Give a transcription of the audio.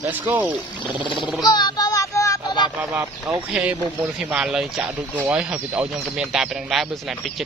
Let's go. បាទ OK បងប្អូនខ្ញុំបានលើចាក់រួចរាល់ហើយវីដេអូខ្ញុំក៏មានតែប៉ុណ្្នឹងដែរបើស្រឡាញ់ពេញចិត្ត។